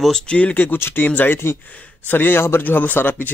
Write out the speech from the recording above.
वो स्टील के कुछ टीम्स आई थी। सरिया यहाँ पर जो है वो सारा पीछे।